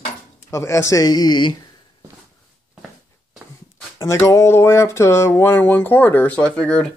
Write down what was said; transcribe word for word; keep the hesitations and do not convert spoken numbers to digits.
of S A E, and they go all the way up to one and one quarter. So I figured